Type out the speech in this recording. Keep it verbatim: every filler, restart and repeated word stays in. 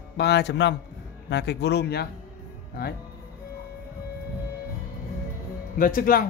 ba hai chấm năm là kịch volume nhá. Đấy. Về chức năng.